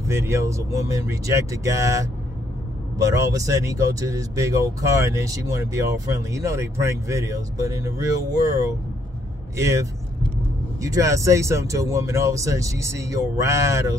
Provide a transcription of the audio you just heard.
Videos, a woman reject a guy, but all of a sudden he go to this big old car and then she want to be all friendly. You know they prank videos, but in the real world, if you try to say something to a woman, all of a sudden she see your ride or